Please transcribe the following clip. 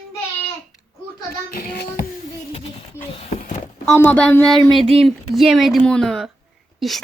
De kurt adam Leon verecekti. Ama ben vermedim, yemedim onu. İşte.